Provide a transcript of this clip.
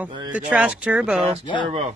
The Trask Turbo. The Trask Turbo.